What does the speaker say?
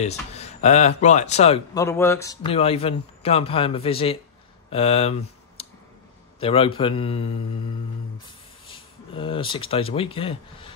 Right, so Modelworx, Newhaven, go and pay them a visit. They're open 6 days a week, yeah.